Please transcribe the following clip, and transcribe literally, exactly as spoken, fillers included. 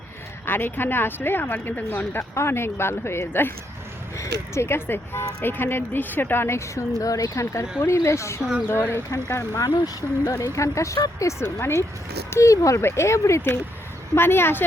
আর এখানে আসলে আমার কিন্তু মনটা অনেক ভালো হয়ে যায়, ঠিক আছে। এখানের দৃশ্যটা অনেক সুন্দর, এখানকার পরিবেশ সুন্দর, এখানকার মানুষ সুন্দর, এখানকার সব কিছু মানে কি বলবো, এভরিথিং মানে আসে।